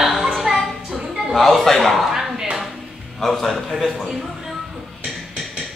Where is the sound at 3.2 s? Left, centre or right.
Centre.